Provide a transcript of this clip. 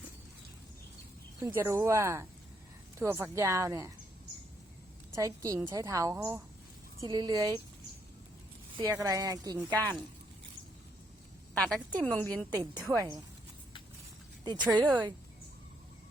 เพิ่งจะรู้ว่า ถั่วฝักยาวเนี่ย ใช้กิ่งใช้เถาเขา ที่เลื้อยๆเรียกอะไรอะกิ่งก้าน ตัดแล้วก็จิ้มลงดินติดด้วย ติดเฉยเลย